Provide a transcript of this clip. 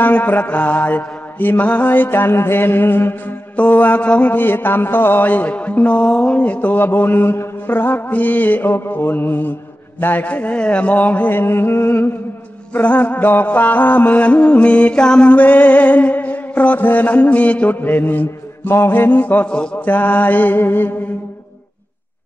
กระต่ายที่ไม้จันเพนตัวของพี่ตามต้อยน้อยตัวบุญรักพี่อบอุ่นได้แค่มองเห็น รักดอกฟ้าเหมือนมีกรรมเวรเพราะเธอนั้นมีจุดเด่นมองเห็นก็สุขใจ